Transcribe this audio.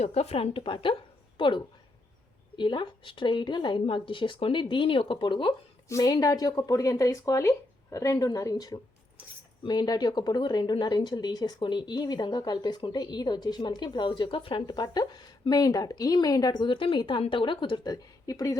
యొక్క front part పొడవు ఇలా స్ట్రైట్గా లైన్ మార్క్ చేసేసుకోండి. దీని యొక్క పొడుగు, మెయిన్ డాట్ యొక్క పొడుగు ఎంత తీసుకోవాలి? 2.5 ఇంచులు. మెయిన్ డాట్ యొక్క పొడుగు 2.5 ఇంచులు తీసేసుకొని ఈ విధంగా కలిపేసుకుంటే ఇది వచ్చేసి మనకి బ్లౌజ్ యొక్క front part main dot. ఈ మెయిన్ డాట్ కుదిరితే మిగతా అంతా కూడా కుదురుతుంది. ఇప్పుడు ఇది.